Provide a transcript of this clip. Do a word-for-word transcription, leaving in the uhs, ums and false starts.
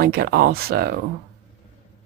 Blanket also.